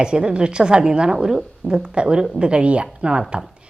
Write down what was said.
ഇത് വൃക്ഷസന്ധി എന്ന് പറഞ്ഞാൽ ഒരു ഇത് കഴിയുക എന്നാണ് അർത്ഥം.